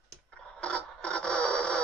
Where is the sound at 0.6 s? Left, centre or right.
Centre.